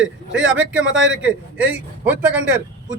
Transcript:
সেই আবেগকে মাথায় রেখে এই হত্যাকাণ্ডের।